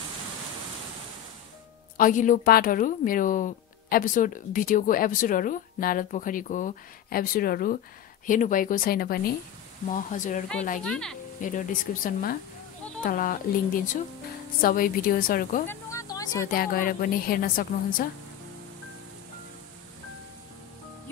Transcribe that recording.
अघिल्लो पार्टहरू, मेरो एपिसोड भिडियोको एपिसोडहरू, नारद पोखरीको एपिसोडहरू हेर्नुभएको छैन भने म हजुरहरूको लागि मेरो डिस्क्रिप्सनमा तल लिङ्क दिन्छु सबै भिडियोजहरूको, सो त्यहाँ गएर पनि हेर्न सक्नुहुन्छ।